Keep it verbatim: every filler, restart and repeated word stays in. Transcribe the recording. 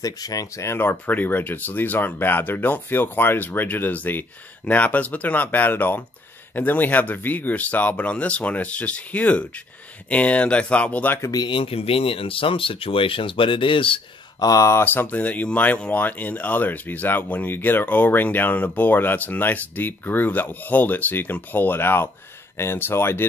Thick shanks and are pretty rigid, so these aren't bad. They don't feel quite as rigid as the Napas, but they're not bad at all. And then we have the V-groove style, but on this one it's just huge. And I thought, well, that could be inconvenient in some situations, but it is uh, something that you might want in others, because that when you get an O-ring down in a bore, that's a nice deep groove that will hold it so you can pull it out. And so I did.